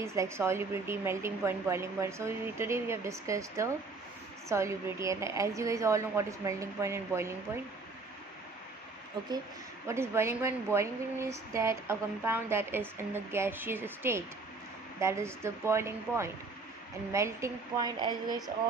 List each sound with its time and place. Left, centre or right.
0.0 s a woman's voice: centre
9.8 s a woman's voice: centre